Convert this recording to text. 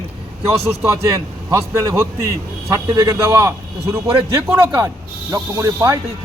কেউ অসুস্থ আছেন, হসপিটালে ভর্তি, সার্টিফিকেট দেওয়া শুরু করে যে কোনো কাজ লক্ষ্য করে পাই। তাই।